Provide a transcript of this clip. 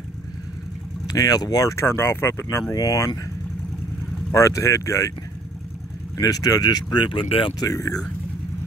Anyhow, the water's turned off up at number 1, or at the head gate, and it's still just dribbling down through here.